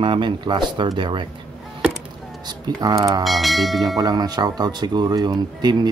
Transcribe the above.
Namin, Cluster Direct. Bibigyan ko lang ng shoutout siguro yung team ni